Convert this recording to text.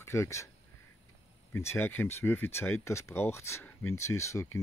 Kriegst, wenn es herkommt, wie viel Zeit das braucht, wenn sie so.